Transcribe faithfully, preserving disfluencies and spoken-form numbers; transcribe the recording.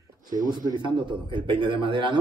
Seguimos utilizando todo. El peine de madera no.